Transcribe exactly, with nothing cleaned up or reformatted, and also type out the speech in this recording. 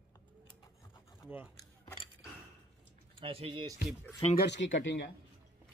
वाह। ऐसे ये इसकी फिंगर्स की कटिंग है।